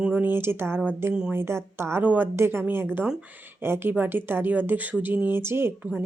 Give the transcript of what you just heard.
গুঁড়ো নিয়েছি, তার অর্ধেক ময়দা, তারও অর্ধেক আমি একদম একই বাটির তারই অর্ধেক সুজি নিয়েছি, একটুখানি।